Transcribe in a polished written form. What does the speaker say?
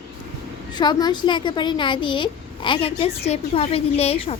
সব মশলা একেবারে না দিয়ে এক একটা স্টেপভাবে দিলে সব।